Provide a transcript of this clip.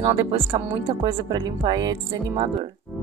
Senão depois fica muita coisa pra limpar e é desanimador.